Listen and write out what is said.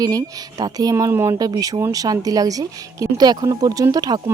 নেই, তাতেই আমার মনটা ভীষণ শান্তি লাগছে। কিন্তু এখনও পর্যন্ত ঠাকুমা।